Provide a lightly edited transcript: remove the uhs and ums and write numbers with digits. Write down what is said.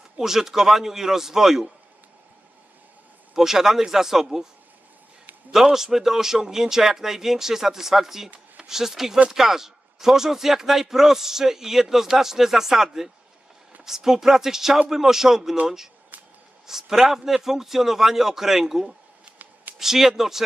W użytkowaniu i rozwoju posiadanych zasobów dążmy do osiągnięcia jak największej satysfakcji wszystkich wędkarzy. Tworząc jak najprostsze i jednoznaczne zasady współpracy, chciałbym osiągnąć sprawne funkcjonowanie okręgu przy jednoczesnym.